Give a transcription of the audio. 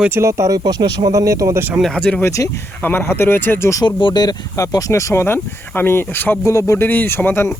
হয়েছিল তার ওই প্রশ্নের সমাধান নিয়ে তোমাদের সামনে হাজির হয়েছি। আমার হাতে রয়েছে যশোর বোর্ডের প্রশ্নের সমাধান। আমি সবগুলো বোর্ডেরই সমাধান।